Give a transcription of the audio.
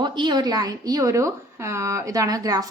ഈ ഒരു ലൈൻ, ഈ ഒരു ഇതാണ് ഗ്രാഫ്.